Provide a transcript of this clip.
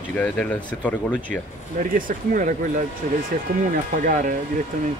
Del settore ecologia. La richiesta al comune era quella, cioè che sia il comune a pagare direttamente.